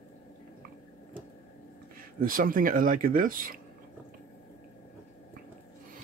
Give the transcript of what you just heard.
There's something like this.